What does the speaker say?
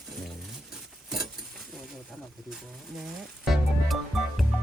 네. 이거 담아드리고. 네.